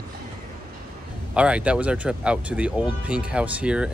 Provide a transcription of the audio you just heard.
All right, that was our trip out to the old pink house here.